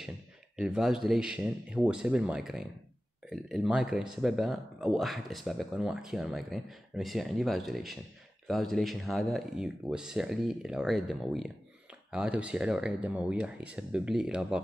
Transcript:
ال vasodilation هو سبب ال migraine. ال migraine سببه أو أحد أسبابه، اكو أنواع كثير ال migraine، انه يصير عندي vasodilation. ال vasodilation هذا يوسع لي الأوعية الدموية. هذا توسيع الأوعية الدموية راح يسبب لي إلى ضغط.